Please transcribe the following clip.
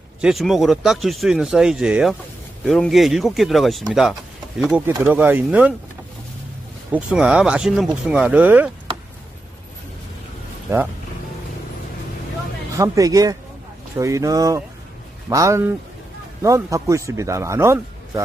제 주먹으로 딱 쥘 수 있는 사이즈예요. 요런 게 7개 들어가 있습니다. 7개 들어가 있는 복숭아, 맛있는 복숭아를 자, 한 팩에 저희는 10,000원 받고 있습니다. 10,000원. 자,